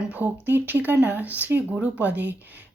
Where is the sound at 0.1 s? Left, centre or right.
Right.